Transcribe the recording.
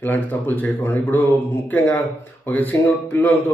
ఇలాంటి తప్పులు చేయకుండా. ఇప్పుడు ముఖ్యంగా ఒక సింగిల్ పిల్లలతో.